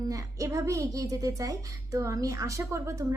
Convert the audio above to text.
এভাবেই এগিয়ে যেতে চাই। তো আমি আশা করব তোমরা।